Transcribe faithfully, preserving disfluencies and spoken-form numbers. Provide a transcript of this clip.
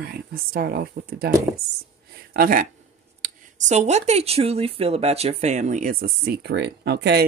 All right, let's start off with the dice. Okay. So what they truly feel about your family is a secret, okay?